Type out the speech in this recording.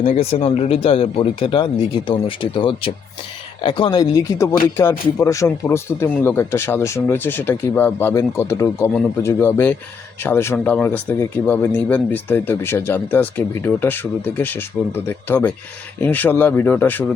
জেনে গেছেন অলরেডি যে পরীক্ষাটা লিখিত অনুষ্ঠিত হচ্ছে। এখন এই লিখিত পরীক্ষার প্রিপারেশন প্রস্তুতিমূলক একটা সাজেশন রয়েছে, সেটা কীভাবে পাবেন, কতটুকু কমন উপযোগী হবে, সাজেশনটা আমার কাছ থেকে কীভাবে নেবেন, বিস্তারিত বিষয় জানতে আজকে ভিডিওটা শুরু থেকে শেষ পর্যন্ত দেখতে হবে ইনশাল্লাহ। ভিডিওটা শুরু।